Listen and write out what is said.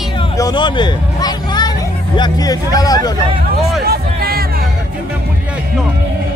Teu nome? E aqui, diga lá, meu jovem. Oi, aqui é minha mulher aqui, ó.